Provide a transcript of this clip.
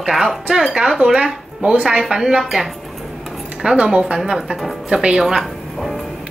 攪，即係攪到咧冇晒粉粒嘅，攪到冇粉粒就得噶啦，就備用啦。